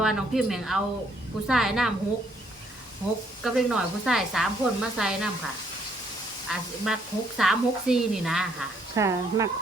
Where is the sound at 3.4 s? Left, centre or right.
Centre.